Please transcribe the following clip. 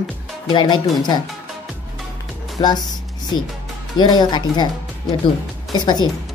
Divide by 2 हुन्छ, plus सी। यो र यो काटिन्छ, यो 2। त्यसपछि।